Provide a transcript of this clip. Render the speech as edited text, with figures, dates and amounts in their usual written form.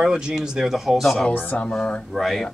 Jean is there the whole summer. The whole summer. Right. Yeah.